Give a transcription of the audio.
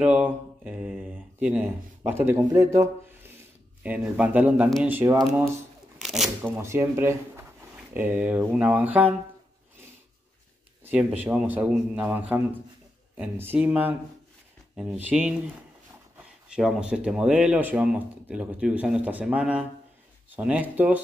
Tiene bastante completo. En el pantalón también llevamos, como siempre, una Van Ham. Siempre llevamos algún Van Ham encima, en el jean. Llevamos este modelo, llevamos lo que estoy usando esta semana, son estos.